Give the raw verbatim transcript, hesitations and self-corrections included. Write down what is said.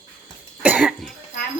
สาม